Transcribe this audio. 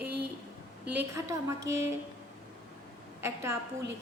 এই লেখাটা আমাকে একটা আপু লিখে।